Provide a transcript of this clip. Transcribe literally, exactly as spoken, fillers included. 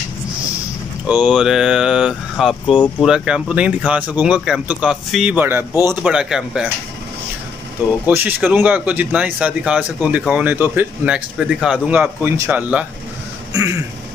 और आपको पूरा कैंप नहीं दिखा सकूँगा, कैंप तो काफ़ी बड़ा है, बहुत बड़ा कैंप है। तो कोशिश करूँगा आपको जितना हिस्सा दिखा सकूँ दिखाऊँ, नहीं तो फिर नेक्स्ट पे दिखा दूँगा आपको इंशाअल्लाह।